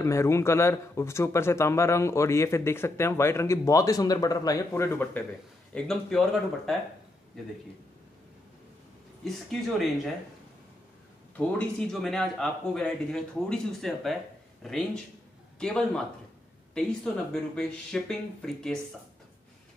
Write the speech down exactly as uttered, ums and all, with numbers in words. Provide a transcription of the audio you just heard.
Maroon colour, उसके ऊपर से तांबा रंग, और ये फिर देख सकते हैं हम व्हाइट रंग की बहुत ही सुंदर बटरफ्लाई है पूरे दुपट्टे पे, एकदम प्योर का दुपट्टा है। ये देखिए इसकी जो रेंज है, थोड़ी सी जो मैंने आज आपको वैरायटी दिखाई थोड़ी सी उससे अप है, रेंज केवल मात्र तेईस सौ नब्बे रुपए शिपिंग फ्री के साथ।